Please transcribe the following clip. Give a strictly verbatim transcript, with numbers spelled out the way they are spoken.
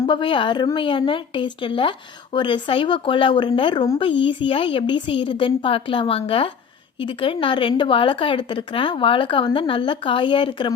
ரொம்பவே அருமையான டேஸ்ட்டில் ஒரு சைவ கோலா உருண்டை ரொம்ப ஈஸியாக எப்படி செய்கிறதுன்னு பார்க்கலாம் வாங்க. இதுக்கு நான் ரெண்டு வாழைக்காய் எடுத்துருக்கிறேன். வாழைக்காய் வந்து நல்லா காயாக இருக்கிற.